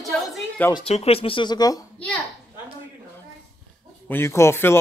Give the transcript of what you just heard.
Josie? That was 2 Christmases ago? Yeah. I know you know. When you called Philip.